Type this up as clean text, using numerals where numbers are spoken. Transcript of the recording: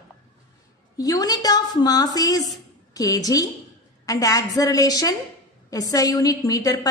Unit of mass is kg and acceleration SI unit meter per